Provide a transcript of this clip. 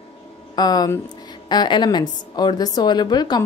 elements or the soluble